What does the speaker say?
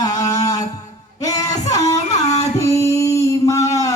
એ સમાધિ.